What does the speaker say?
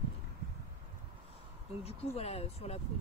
Donc du coup, voilà, sur la